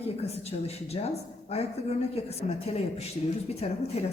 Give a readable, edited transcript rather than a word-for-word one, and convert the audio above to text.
Yakası çalışacağız. Ayaklı gömlek yakasına tele yapıştırıyoruz. Bir tarafı tele.